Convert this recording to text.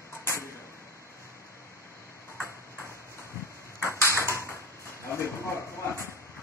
Ambil, come on, come on.